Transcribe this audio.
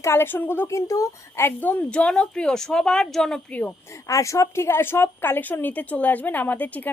কালেকশনগুলো কিন্তু একদম জনপ্রিয়, সবার জনপ্রিয়। আর সব কালেকশন নিতে চলে আসবেন আমাদের ঠিকানা।